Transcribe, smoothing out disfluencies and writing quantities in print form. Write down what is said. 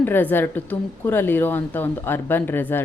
Resort, ತುಮಕೂರಲ್ಲಿರೋ ಅಂಥ ಒಂದು urban resort.